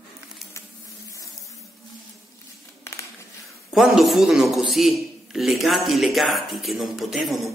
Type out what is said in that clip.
Quando furono così legati legati che non potevano